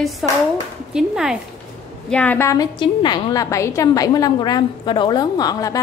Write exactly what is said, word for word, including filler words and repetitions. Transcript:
Số chín này dài ba mét chín, nặng là bảy trăm bảy mươi lăm gam và độ lớn ngọn là ba.